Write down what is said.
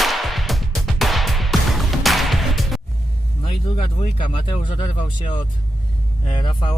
No i druga dwójka. Mateusz oderwał się od Rafała.